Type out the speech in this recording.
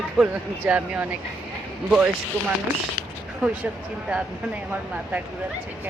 বললাম যে আমি অনেক বয়স্ক মানুষ, ওইসব চিন্তা ভাবনা আমার মাথা ঘুরাচ্ছে।